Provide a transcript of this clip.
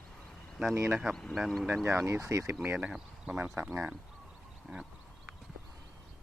ด้านนี้นะครับ ด้านยาวนี้ 40 เมตรนะครับ ประมาณ 3 งาน นะครับ